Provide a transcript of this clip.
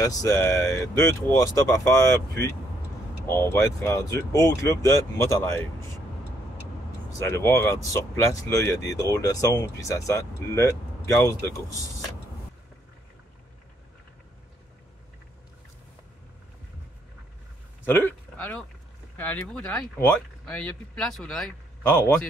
Reste 2-3 stops à faire, puis on va être rendu au club de motoneige. Vous allez voir, rendu sur place, là, il y a des drôles de sons, puis ça sent le gaz de course. Salut! Allô? Allez-vous au drive? Ouais. Il n'y a plus de place au drive. Ah ouais?